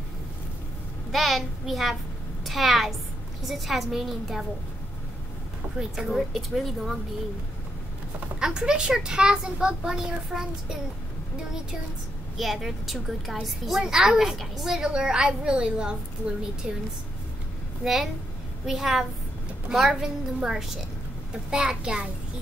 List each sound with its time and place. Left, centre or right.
1.1 s a child's voice: centre
5.8 s a child's voice: centre
8.4 s a child's voice: centre
12.4 s a child's voice: centre
14.8 s a child's voice: centre
17.8 s a child's voice: centre